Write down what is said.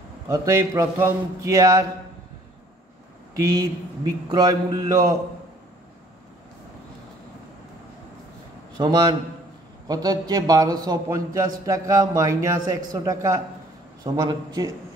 অতএব প্রথম চেয়ারটির বিক্রয় মূল্য সমান কত হচ্ছে? 1250 টাকা মাইনাস 100 টাকা সমান হচ্ছে।